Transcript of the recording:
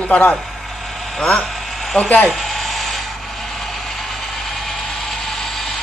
Coi thôi. Đó, ok.